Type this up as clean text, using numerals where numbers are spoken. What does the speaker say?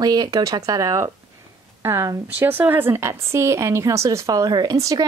Go check that out. She also has an Etsy, and you can also just follow her Instagram.